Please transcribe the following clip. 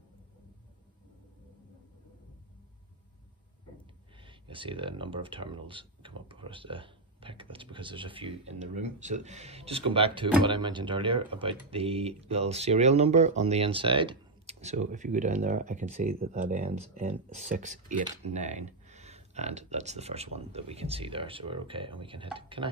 You'll see the number of terminals come up for us to pick. That's because there's a few in the room. So just going back to what I mentioned earlier about the little serial number on the inside. So if you go down there, I can see that that ends in 689, and that's the first one that we can see there. So we're okay, and we can hit connect.